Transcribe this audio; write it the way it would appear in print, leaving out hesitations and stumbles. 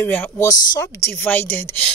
Area was subdivided.